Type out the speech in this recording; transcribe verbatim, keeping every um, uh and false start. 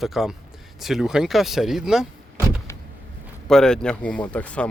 Така цілюхонька, вся рідна. Передня гума так само.